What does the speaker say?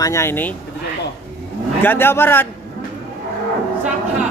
Namanya ini. Ganti apa, Ron? Sapha.